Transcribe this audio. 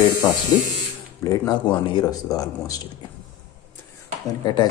Blade costly. Blade నాకు 1 year వస్తుంది almost. ఇది దానికి అటాచ్.